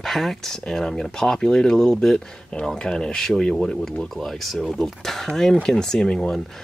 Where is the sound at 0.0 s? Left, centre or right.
Centre.